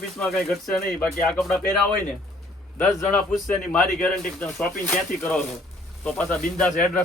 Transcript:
પીસમાં કઈ ઘટશે નહીં. બાકી આ કપડાં પહેર્યા હોય ને, 10 જણા પૂછશે ની મારી ગેરંટી, તમે શોપિંગ ક્યાંથી કરો છો? તો પાછા બિંદાસ એડ્રેસ.